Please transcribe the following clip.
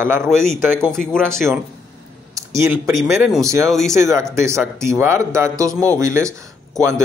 La ruedita de configuración y el primer enunciado dice desactivar datos móviles cuando